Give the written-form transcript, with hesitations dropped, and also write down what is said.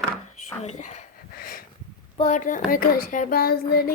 Şöyle. Bu arada arkadaşlar, bazılarını